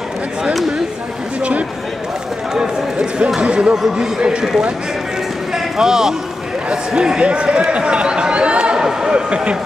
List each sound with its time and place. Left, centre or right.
0.4 s speech: centre
2.5 s run: centre
3.3 s speech: centre
5.5 s a sound: centre
6.7 s speech: centre